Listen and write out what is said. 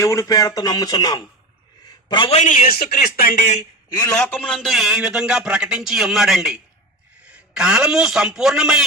దేవుని పేరతో నమ్ముచున్నాం. ప్రభువైన యేసుక్రీస్తు అండి ఈ లోకమునందు ఈ విధంగా ప్రకటించి ఉన్నాడండి. కాలము సంపూర్ణమై.